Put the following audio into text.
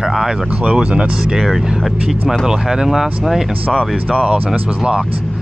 Her eyes are closed and that's scary. I peeked my little head in last night and saw these dolls, and this was locked.